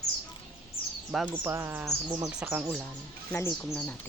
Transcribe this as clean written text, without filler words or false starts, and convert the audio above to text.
Bago pa bumagsak ang ulan, nalikom na natin.